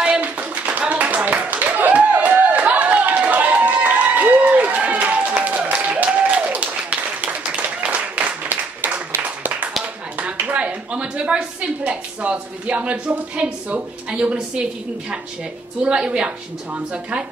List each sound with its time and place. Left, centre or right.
0.2 s clapping: right
10.1 s a sound: right
15.8 s a woman's voice: right